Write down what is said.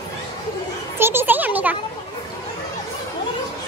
3 piece है अम्मी का।